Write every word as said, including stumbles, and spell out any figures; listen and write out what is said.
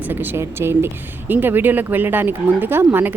Share చేయండి. ఇంకా వీడియోలోకి వెళ్ళడానికి ముందుగా మనకు.